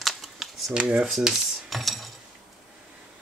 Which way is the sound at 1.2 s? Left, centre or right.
Centre.